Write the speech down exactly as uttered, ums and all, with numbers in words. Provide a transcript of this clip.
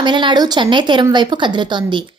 తమిళనాడు చెన్నై తీరం వైపు కదులుతోంది.